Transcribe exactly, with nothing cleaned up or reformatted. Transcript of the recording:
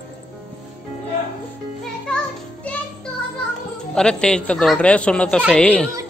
अरे तेज तो दौड़ रहे हो, सुनो तो सही।